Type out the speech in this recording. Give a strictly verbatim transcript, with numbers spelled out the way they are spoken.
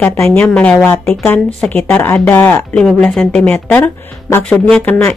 Katanya melewati kan sekitar ada lima belas sentimeter, maksudnya kena.